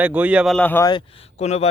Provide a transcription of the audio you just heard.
গইয়া বলা হয়, কোনো।